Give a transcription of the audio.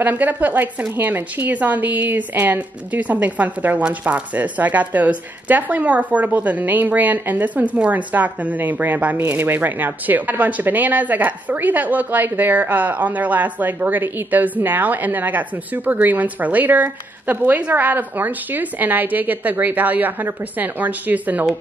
But I'm gonna put like some ham and cheese on these and do something fun for their lunch boxes. So I got those, definitely more affordable than the name brand, and this one's more in stock than the name brand by me anyway right now too. I got a bunch of bananas. I got three that look like they're on their last leg, but we're gonna eat those now. And then I got some super green ones for later. The boys are out of orange juice, and I did get the Great Value 100% orange juice, the